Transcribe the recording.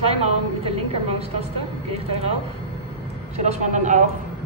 Zweimal mit der linken Maustaste gehe ich darauf, sodass man dann auch.